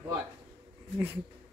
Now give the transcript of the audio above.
What?